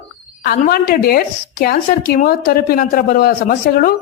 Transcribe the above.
Unwanted hairs, cancer chemotherapy ನಂತರ ಬರುವ ಸಮಸ್ಯೆಗಳು.